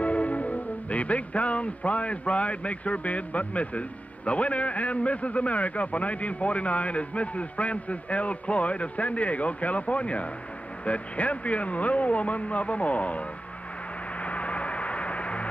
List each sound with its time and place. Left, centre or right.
0.0 s music: left
4.3 s a man's voice: left
14.2 s gong: left